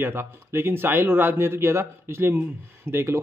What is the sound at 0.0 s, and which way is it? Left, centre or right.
Speech, right.